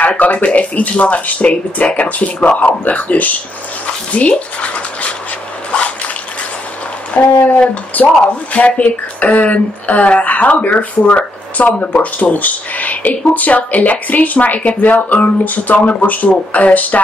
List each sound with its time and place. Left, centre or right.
0.2 s speech: left
7.2 s speech: left
8.0 s speech: left